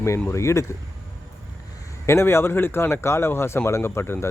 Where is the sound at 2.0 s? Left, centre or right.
Left.